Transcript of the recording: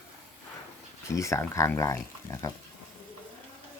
ผีสางคางลายนะครับ